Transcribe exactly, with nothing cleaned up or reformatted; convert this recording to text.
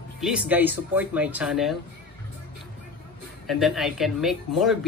Please guys, support my channel and then I can make more.